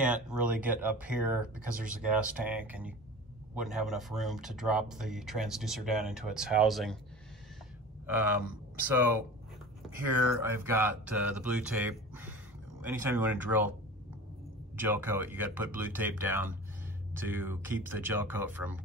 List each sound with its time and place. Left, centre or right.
0.0 s speech: centre
8.1 s speech: centre
14.8 s speech: centre